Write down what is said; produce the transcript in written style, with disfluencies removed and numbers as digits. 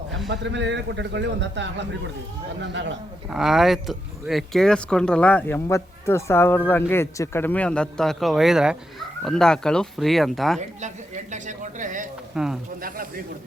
80ರ ಮೇಲೆ ಏನೇ ಕೊಟ್ಟು ಹಿಡ್ಕೊಳ್ಳಿ, ಒಂದು 10 ಆಕಳ ಫ್ರೀ ಕೊಡ್ತೀವಿ, 11 ಆಕಳ. ಆಯಿತು, ಕೇಳಿಸ್ಕೊಂಡ್ರಲ್ಲ, 80,000ದ ಹಂಗೆ ಹೆಚ್ಚು ಕಡಿಮೆ ಒಂದು 10 ಆಕಳು ಒಯ್ದರೆ ಒಂದು ಆಕಳು ಫ್ರೀ ಅಂತ. 8 ಲಕ್ಷ, 8 ಲಕ್ಷ ಕೊಟ್ಟರೆ ಒಂದು ಆಕಳ ಫ್ರೀ ಕೊಡ್ತೀವಿ.